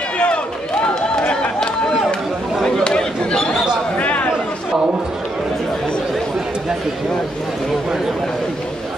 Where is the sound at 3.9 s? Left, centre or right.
Left.